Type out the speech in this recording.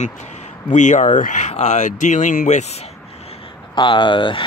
We are dealing with